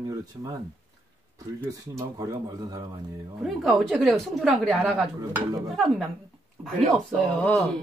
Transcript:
그렇지만 불교 스님하고 거리가 멀던 사람 아니에요. 그러니까 어째 그래요. 승주랑 그래 알아가지고. 그래, 몰라가지고. 사람 많이 없어요.